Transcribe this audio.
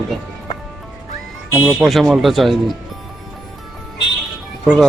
আমরা পয়সা মালটা চাইনি। আপনারা।